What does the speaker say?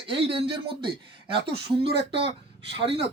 এই রেঞ্জের মধ্যে এত সুন্দর একটা শাড়ি না।